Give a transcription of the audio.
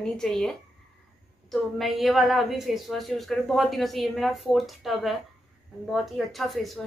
चाहिए। तो मैं ये वाला अभी face wash use कर रही हूँ बहुत दिनों से, ये मेरा फोर्थ टब है, बहुत ही अच्छा फेस वॉश।